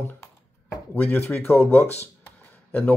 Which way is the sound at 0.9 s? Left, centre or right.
Left.